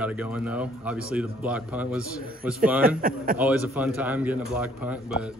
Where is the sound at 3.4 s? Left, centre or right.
Centre.